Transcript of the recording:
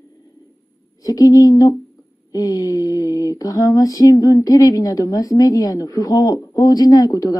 責任の過半は新聞、テレビなどマスメディアの訃報、報じないことが。